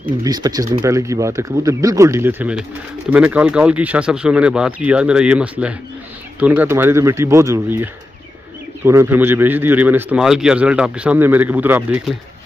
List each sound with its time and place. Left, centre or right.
0.2 s a man's voice: centre